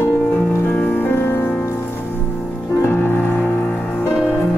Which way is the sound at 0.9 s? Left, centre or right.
Left.